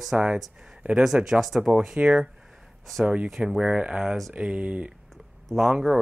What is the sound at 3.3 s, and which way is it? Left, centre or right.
Speech, centre.